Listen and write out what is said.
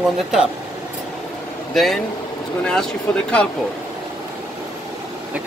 On the top. Then it's going to ask you for the Calpol. The